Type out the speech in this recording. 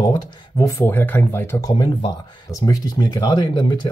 Dort, wo vorher kein Weiterkommen war. Das möchte ich mir gerade in der Mitte.